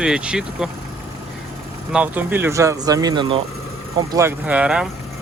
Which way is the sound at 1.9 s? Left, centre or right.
Centre.